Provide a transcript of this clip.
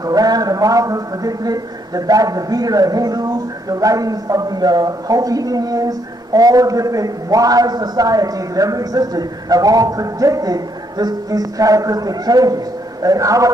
Quran of the Muslims predicted it, the Bhagavad Gita of the Hindus, the writings of the Hopi Indians, all different wise societies that ever existed have all predicted these cataclysmic changes. And our